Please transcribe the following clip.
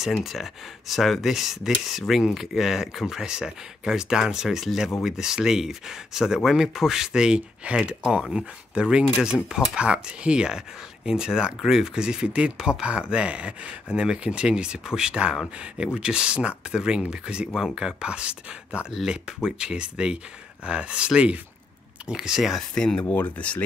Center. So this ring compressor goes down so it's level with the sleeve, so that when we push the head on, the ring doesn't pop out here into that groove, because if it did pop out there and then we continue to push down, it would just snap the ring because it won't go past that lip, which is the sleeve. You can see how thin the wall of the sleeve.